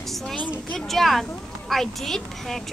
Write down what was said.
Lane, good job. I did, Patrick.